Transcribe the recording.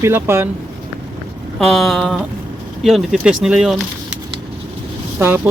Pilapan, yun, ititest nila yon. Tapos